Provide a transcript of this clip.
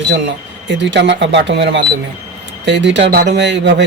জন্য এই দুইটা বাটমের মাধ্যমে। তো এই দুইটার বাটমে এইভাবে।